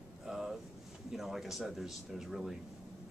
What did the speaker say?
Like I said, there's really